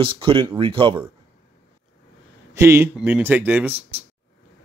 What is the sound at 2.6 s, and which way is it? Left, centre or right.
A man's voice, centre.